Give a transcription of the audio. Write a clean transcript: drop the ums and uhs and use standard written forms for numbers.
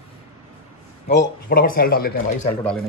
ओ फटाफट सेल डाल लेते हैं भाई, सेल तो डाले नहीं।